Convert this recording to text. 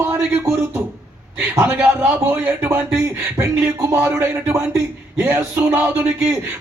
వానికి గుర్తు. అనగా రాబోయేటువంటి పెండ్లి కుమారుడైనటువంటి యేసునాథునికి.